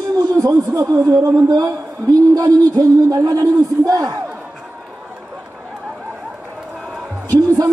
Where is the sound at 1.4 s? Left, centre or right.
Right.